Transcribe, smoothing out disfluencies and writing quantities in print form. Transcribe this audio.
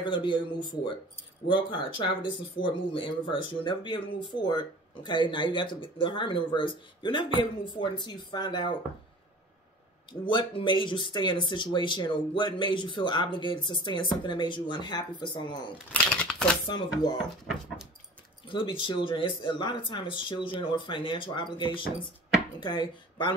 Going to be able to move forward. World card, travel distance, forward movement in reverse. You'll never be able to move forward. Okay, now you got the Hermit in reverse. You'll never be able to move forward until you find out what made you stay in a situation or what made you feel obligated to stay in something that made you unhappy for so long. For some of you all, could be children. It's a lot of time it's children or financial obligations. Okay, bottom.